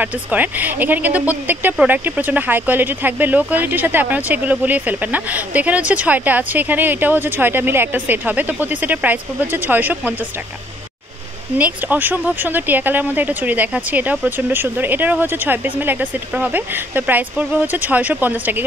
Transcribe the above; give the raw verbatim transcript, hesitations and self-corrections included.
Purchase করেন। এখানে কিন্তু প্রত্যেকটা প্রোডাক্টই প্রচণ্ড হাই কোয়ালিটি থাকবে, লো কোয়ালিটির সাথে আপনারা হচ্ছে এগুলো গুলিয়ে ফেলবেন না। তো এখানে হচ্ছে ছয়টা আছে, এখানে এটাও হচ্ছে ছয়টা মিলে একটা সেট হবে। তো প্রতি সেটের প্রাইস পড়বে হচ্ছে ছয়শো পঞ্চাশ টাকা। নেক্সট অসম্ভব সুন্দর টিয়া কালারের মধ্যে একটা চুড়ি দেখাচ্ছি, এটাও প্রচণ্ড সুন্দর। এটারও হচ্ছে ছয় পিস মিলে একটা সেট হবে। তো প্রাইস পড়বে হচ্ছে ছয়শো পঞ্চাশ টাকা।